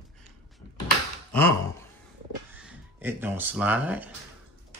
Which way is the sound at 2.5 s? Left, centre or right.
Centre.